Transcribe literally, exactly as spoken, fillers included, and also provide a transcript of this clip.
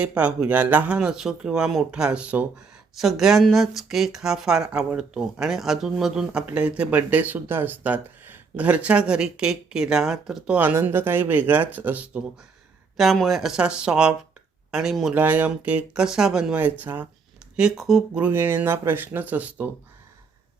पाहूया. लहान असो किंवा मोठा असो, सगळ्यांनाच केक हा फार आवडतो आणि अधूनमधून आपल्या इथे बड्डेसुद्धा असतात. घरच्या घरी केक केला तर तो आनंद काही वेगळाच असतो. त्यामुळे असा सॉफ्ट आणि मुलायम केक कसा बनवायचा हे खूप गृहिणींना प्रश्नच असतो.